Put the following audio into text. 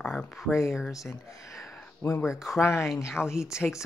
Our prayers, and when we're crying, how he takes